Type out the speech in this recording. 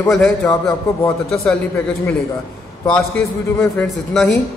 है, जहाँ पे आपको बहुत अच्छा सैलरी पैकेज मिलेगा। तो आज के इस वीडियो में फ्रेंड्स इतना ही।